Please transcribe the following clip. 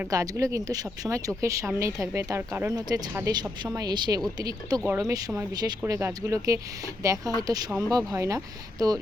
গাছগুলো কিন্তু সবসময় চোখের সামনেই থাকবে। তার কারণ হচ্ছে ছাদে সবসময় এসে অতিরিক্ত গরমের সময় বিশেষ করে গাছগুলোকে দেখা হয়তো সম্ভব হয় না। তো।